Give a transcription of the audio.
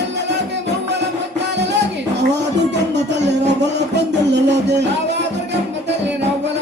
రావా దుర్గమ్మ తల్లి రవ్వల పందిళ్ళలోకి.